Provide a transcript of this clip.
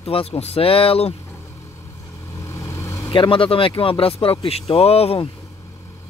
Vasconcelos. Quero mandar também aqui um abraço para o Cristóvão.